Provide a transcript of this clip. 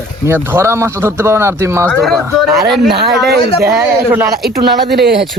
মিয়া ধরা মাছটা ধরতে পারো না আর তুমি মাছ ধরবা। আরে না, এটা দেখ, একটু নাড়া দিলে।